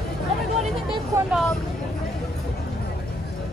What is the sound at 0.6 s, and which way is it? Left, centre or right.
Hubbub, centre.